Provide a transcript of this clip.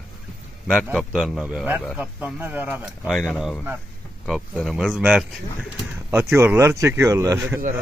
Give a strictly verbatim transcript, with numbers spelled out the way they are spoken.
Mert, Mert kaptanla beraber. Mert kaptanla beraber. Aynen abi. Mert. Kaptanımız Mert. Atıyorlar, çekiyorlar.